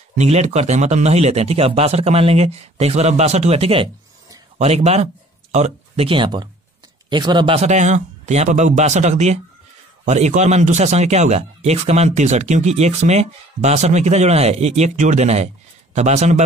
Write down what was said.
Neglect करते हैं, मतलब नहीं लेते हैं, ठीक है। अब 62 का मान लेंगे तो एक्स बराबर 62 हुआ, ठीक है। और एक बार और देखिए यहाँ पर एक्स बराबर 62 आया, हाँ, तो यहाँ पर बाबू 62 रख दिए। और एक और मान दूसरा संख्या क्या होगा, एक्स का मान 63, क्योंकि एक्स में 62 में कितना जोड़ना है, एक जोड़ देना है, तो 62 में।